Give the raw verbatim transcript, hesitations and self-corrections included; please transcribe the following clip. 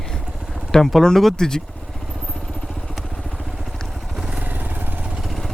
Temple ಉಂಡು ಗೊತ್ತಿಜ್ಜಿ.